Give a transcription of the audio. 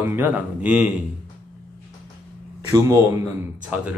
권면하노니 규모 없는 자들을.